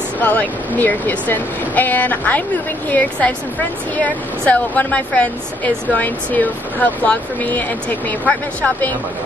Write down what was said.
Well, like near Houston. And I'm moving here because I have some friends here. So one of my friends is going to help vlog for me and take me apartment shopping.